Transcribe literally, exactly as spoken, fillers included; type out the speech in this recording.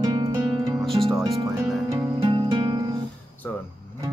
That's just all he's playing there. So.